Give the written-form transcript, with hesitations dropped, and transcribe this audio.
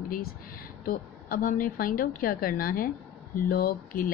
तो अब हमने फाइंड आउट क्या करना है, लॉग की।